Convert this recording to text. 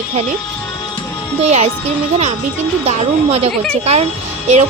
এখানে। তো এই আইসক্রিম এখানে আবির কিন্তু দারুণ মজা করছে, কারণ এরকম।